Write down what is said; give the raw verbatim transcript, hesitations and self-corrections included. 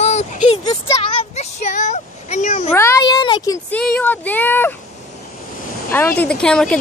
He's the star of the show. And you're Ryan, I can see you up there. I don't think the camera can.